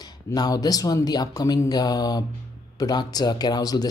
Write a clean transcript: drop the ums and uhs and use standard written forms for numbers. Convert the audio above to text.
Now this one, the upcoming product carousel.